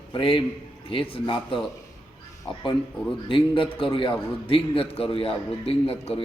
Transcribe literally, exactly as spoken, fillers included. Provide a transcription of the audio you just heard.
प्रेम हेच नातं आपण वृद्धिंगत करूया, वृद्धिंगत करूया, वृद्धिंगत करूया.